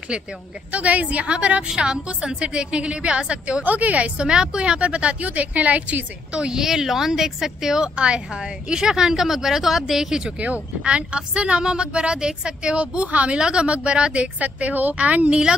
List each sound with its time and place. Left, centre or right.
0.1 s speech: centre
0.7 s speech: right
3.6 s speech: right
6.4 s speech: centre
10.4 s speech: right